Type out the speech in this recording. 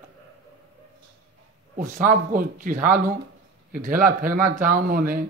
उस सांप को चिढ़ा लूं, एक ढेला फेंकना चाहा उन्होंने।